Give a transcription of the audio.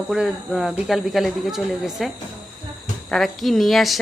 করে বিকালের দিকে চলে গেছে। তারা কি নিয়ে আসে।